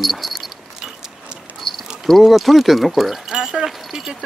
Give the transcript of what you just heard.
動画撮れてんのこれ。あ、それ。